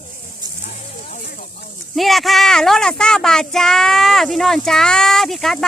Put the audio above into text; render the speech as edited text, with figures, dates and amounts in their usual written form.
นี่แหละค่ะโลละ20 บาทจ้า พี่น้องจ้าพี่กัด